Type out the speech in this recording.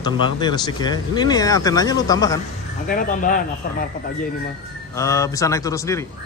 Kelihatan banget nih resik ya. Ini antenanya lu tambah kan? Antena tambahan, aftermarket aja ini mah. Bisa naik turun sendiri?